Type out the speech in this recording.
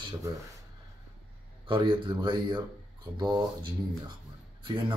الشباب، قرية المغير، قضاء جنين يا اخوان. في عندنا.